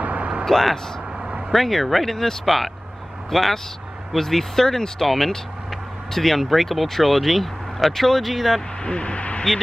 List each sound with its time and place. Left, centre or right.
0.0 s vehicle: right
0.5 s speech: centre
8.8 s speech: left